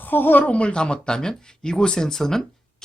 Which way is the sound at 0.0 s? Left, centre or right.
Left.